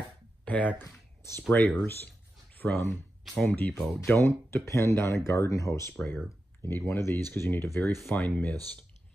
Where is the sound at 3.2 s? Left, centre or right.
Centre.